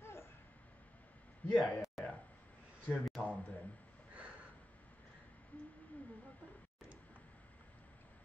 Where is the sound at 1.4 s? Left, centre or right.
Left.